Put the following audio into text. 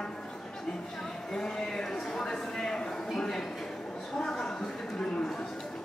ね、そうですね、これね、空から降ってくるものです。